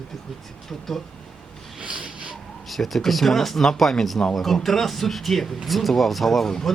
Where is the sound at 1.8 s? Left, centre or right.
Right.